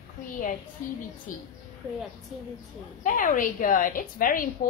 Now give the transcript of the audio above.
Creativity. Creativity. Very good. It's very important.